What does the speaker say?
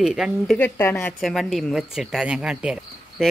രണ്ട് കെട്ടാണ് അച്ഛൻ വണ്ടിയും വെച്ചിട്ടാ ഞാൻ കാട്ടിത്തരാം.